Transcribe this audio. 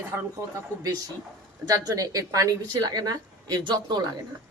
ধারণ ক্ষমতা খুব বেশি, যার জন্য এর পানি বেশি লাগে না, এর যত্ন লাগে না।